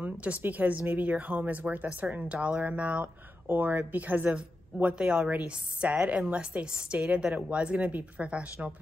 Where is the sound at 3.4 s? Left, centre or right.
Right.